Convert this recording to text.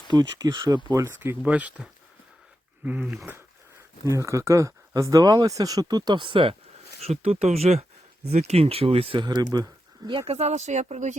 Штучки ще польських, бачите? А здавалося, що тут все, що тут вже закінчилися гриби. Я казала, що я прийду.